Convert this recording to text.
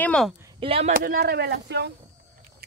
Y le vamos a hacer una revelación.